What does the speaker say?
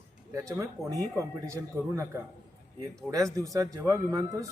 त्याच्यामुळे कोणीही कॉम्पिटिशन करू नका. हे थोड्याच दिवसात जेव्हा विमानतळ.